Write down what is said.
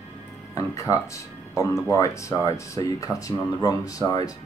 and cut on the white side, so you're cutting on the wrong side.